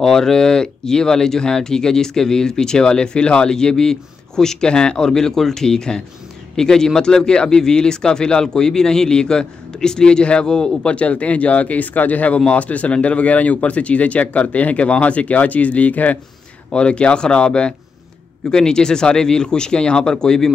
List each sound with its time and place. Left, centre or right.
0.0 s speech: centre; by 16.2 s left
16.7 s speech: left